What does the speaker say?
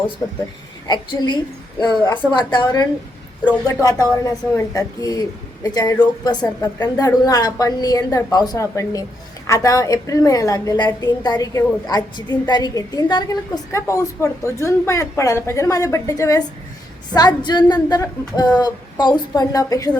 पाऊस पडतोय. ॲक्च्युली असं वातावरण रोगट वातावरण असं म्हणतात की त्याच्याने रोग पसरतात, कारण धड उन्हाळा पण नाही आणि धड पावसाळा पण नाही. आता एप्रिल महिना लागलेला आहे, 3 तारीख आहे होत, आजची 3 तारीख आहे. 3 तारखेला कसं काय पाऊस पडतो? जून महिन्यात पडायला पाहिजे ना. माझ्या बड्डेच्या वेळेस 7 जून नंतर पाऊस पडणं अपेक्षित.